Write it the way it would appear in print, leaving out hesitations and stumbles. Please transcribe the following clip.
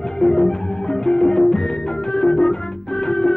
(no speech)